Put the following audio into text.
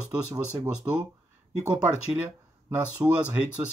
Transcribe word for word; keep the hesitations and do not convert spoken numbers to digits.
Gostou, se você gostou, e compartilha nas suas redes sociais.